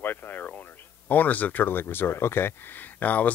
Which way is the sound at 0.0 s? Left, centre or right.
Left.